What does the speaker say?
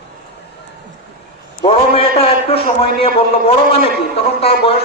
বড় মেয়েটা একটু সময় নিয়ে বলল, বড় মানে কি? তখন তার বয়স